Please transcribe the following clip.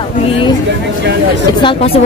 It's not possible.